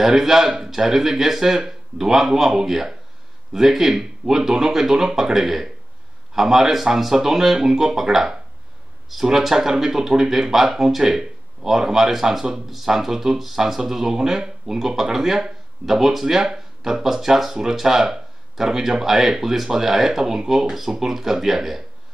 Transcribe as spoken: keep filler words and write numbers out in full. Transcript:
जहरीला जहरीले गैस से धुआं धुआं हो गया, लेकिन वो दोनों के दोनों पकड़े गए। हमारे सांसदों ने उनको पकड़ा। सुरक्षाकर्मी तो थोड़ी देर बाद पहुंचे और हमारे सांसद सांसद सांसद लोगों ने उनको पकड़ लिया, दबोच लिया। तत्पश्चात सुरक्षा कर्मी जब आए, पुलिस वाले आए, तब उनको सुपुर्द कर दिया गया।